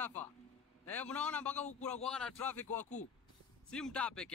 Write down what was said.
Hapa. Mnaona mpaka huku kunakuwa na traffic wakuu. Si mtaa peke.